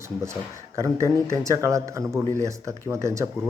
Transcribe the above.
बसावं, कारण त्यांनी त्यांच्या काळात अनुभवलेले असतात किंवा त्यांच्या पूर्व.